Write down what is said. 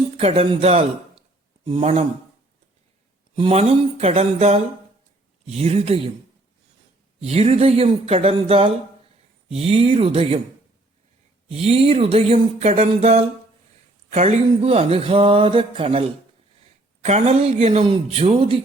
கடந்தால் மனம், மனம் கடந்தால் இருதயம், இருதயம் கடந்தால் ஈருதயம், ஈருதயம் கடந்தால் களிம்பு அணுகாத கனல், கனல் எனும் ஜோதி.